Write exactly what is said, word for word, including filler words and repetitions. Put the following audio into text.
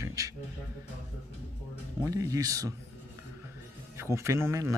Gente. Olha isso. Ficou fenomenal.